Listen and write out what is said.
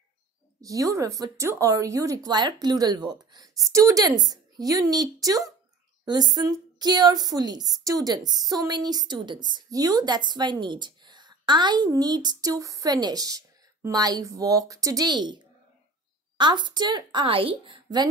You refer to or you require plural verb. Students, you need to listen carefully. Students, so many students. You, that's why need. I need to finish my work today. After I, when